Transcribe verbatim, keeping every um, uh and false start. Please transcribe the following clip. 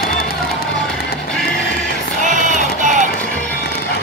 Que saudade!